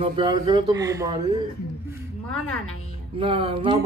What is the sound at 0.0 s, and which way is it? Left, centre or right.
A man's voice, centre.